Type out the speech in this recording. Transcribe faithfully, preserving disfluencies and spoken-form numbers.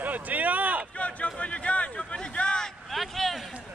Go, D up! Go, jump on your guy, jump on your guy! Backhand!